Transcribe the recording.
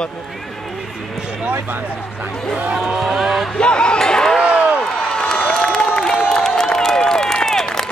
Wahnsinnig klein.